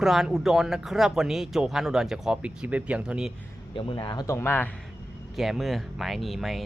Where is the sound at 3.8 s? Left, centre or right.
Centre.